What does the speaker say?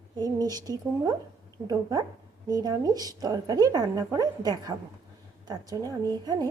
এই মিষ্টি কুমড়োর ডোগার নিরামিষ তরকারি রান্না করে দেখাবো। তার জন্য আমি এখানে